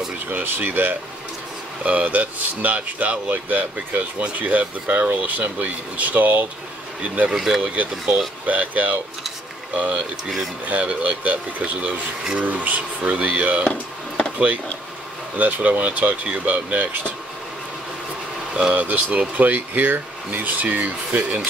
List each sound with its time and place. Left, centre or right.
0.3 s speech: right
1.9 s speech: right
7.3 s speech: centre
7.6 s speech: right
13.7 s a sound: left
15.3 s speech: right
16.7 s speech: right
18.7 s speech: right